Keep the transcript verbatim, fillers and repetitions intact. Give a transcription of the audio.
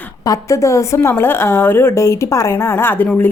പത്ത് ദിവസം നമ്മൾ ഒരു ഡേറ്റ് പറയണതാണ്, അതിനുള്ളിൽ.